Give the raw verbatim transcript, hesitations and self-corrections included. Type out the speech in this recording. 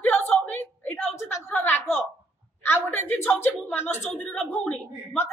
ହଉନି, ଏଇଟା ହଉଛି ତାଙ୍କର ରାଗ। ଆଉ ଗୋଟେ ଜିନିଷ ହଉଛି, ମୁଁ ମାନସ ଚୌଧୁରୀର ଭଉଣୀ, ମତେ।